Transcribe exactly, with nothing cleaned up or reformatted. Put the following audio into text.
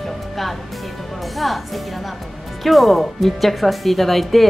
があるっていうところが素敵だなと思います。今日密着させていただいて。